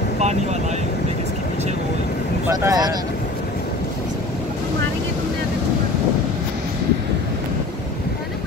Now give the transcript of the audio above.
पानी वाला है, इसके पीछे वो है। पता है। मारेंगे तुमने अगर।